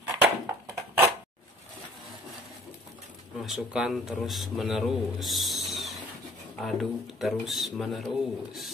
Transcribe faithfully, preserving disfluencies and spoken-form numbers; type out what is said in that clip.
Masukkan terus menerus, aduk terus menerus.